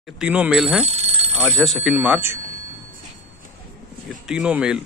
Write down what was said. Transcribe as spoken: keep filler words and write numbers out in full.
ये तीनों मेल हैं। आज है सेकंड मार्च। ये तीनों मेल।